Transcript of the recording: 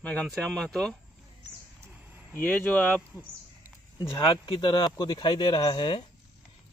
मैं घनश्याम महतो। ये जो आप झाग की तरह आपको दिखाई दे रहा है,